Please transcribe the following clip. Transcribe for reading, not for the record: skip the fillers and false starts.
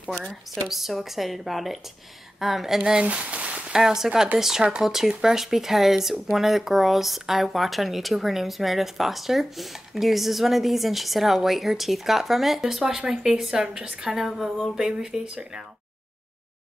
So excited about it. And then I also got this charcoal toothbrush because one of the girls I watch on YouTube, her name's Meredith Foster, uses one of these and she said how white her teeth got from it. Just washed my face, so I'm just kind of a little baby face right now.